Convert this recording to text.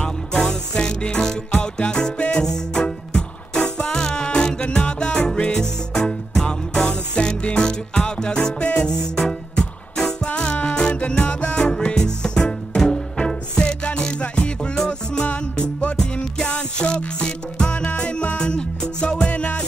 I'm gonna send him to outer space to find another race. I'm gonna send him to outer space to find another race. Satan is a evil man, but him can't choke it on I man. So when I